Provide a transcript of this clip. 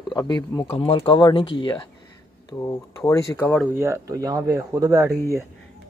अभी मुकम्मल कवर नहीं की है, तो थोड़ी सी कवर हुई है। तो यहाँ पे खुद बैठ गई है।